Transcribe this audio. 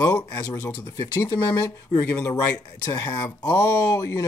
Vote as a result of the 15th Amendment. We were given the right to have all,